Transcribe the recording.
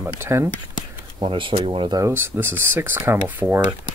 10. I want to show you one of those. This is 6 comma 4.